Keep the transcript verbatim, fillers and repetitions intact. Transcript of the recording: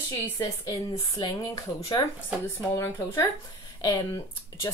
Use this in the sling enclosure, so the smaller enclosure, um, just.